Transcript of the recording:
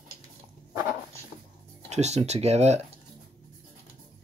Twist them together.